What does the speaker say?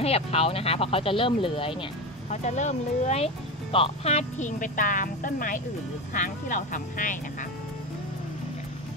ให้กับเขานะคะพอเขาจะเริ่มเลื้อยเนี่ยเขาจะเริ่มเลื้อยเกาะพาดพิงไปตามต้นไม้อื่นหรือค้างที่เราทำให้นะคะ